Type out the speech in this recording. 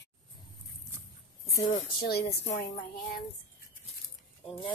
It's a little chilly this morning, my hands. And no.